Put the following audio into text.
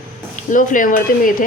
Low फ्लेमवरती मी इथे.